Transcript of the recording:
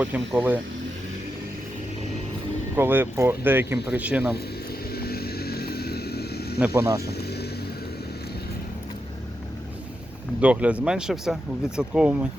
Потім, коли по деяким причинам, не по нашим, догляд зменшився у відсотковому.